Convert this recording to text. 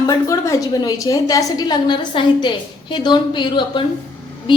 आंबटगोड भाजी बनवायची आहे, त्यासाठी लागणारं साहित्य आहे हे 2 पेरू आपण.